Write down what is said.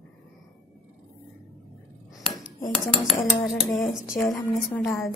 1 चम्मच aloe vera gel हमने इसमें डाल।